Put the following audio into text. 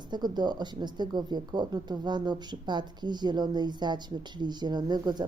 Do XVIII wieku odnotowano przypadki zielonej zaćmy, czyli zielonego